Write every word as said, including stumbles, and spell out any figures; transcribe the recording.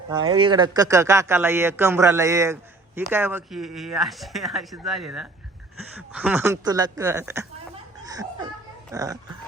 हा, इकडं कक काकाला एक, कमराला एक. ही काय बघ, ही ही अशी अशी झाली ना, मग तुला कळ. हा.